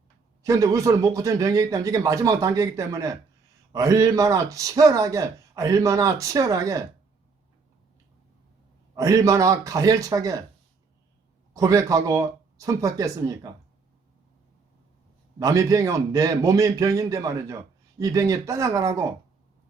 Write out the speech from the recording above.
현대 의술을 못 고치는 병이기 때문에 이게 마지막 단계이기 때문에 얼마나 치열하게, 얼마나 치열하게, 얼마나 가열차게 고백하고 선포했겠습니까? 남의 병이 내 몸의 병인데 말이죠. 이 병이 떠나가라고.